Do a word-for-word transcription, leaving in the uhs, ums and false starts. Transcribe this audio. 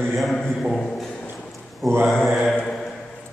Young people who I had.